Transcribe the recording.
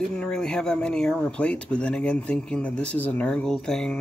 Didn't really have that many armor plates, but then again, thinking that this is a Nurgle thing,